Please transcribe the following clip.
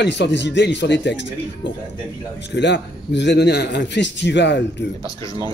L'histoire des idées, l'histoire des textes. Bon, parce que là, vous nous avez donné un festival de... Parce que je manque.